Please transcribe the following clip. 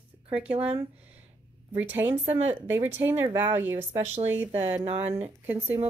curriculum retain they retain their value, especially the non-consumable.